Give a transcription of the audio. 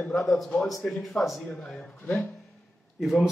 Lembrar das vozes que a gente fazia na época, né? E vamos